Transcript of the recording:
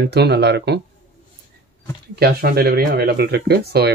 லென்த்தும் நல்லாயிருக்கும். Cash on டெலிவரியும் available இருக்குது. ஸோ.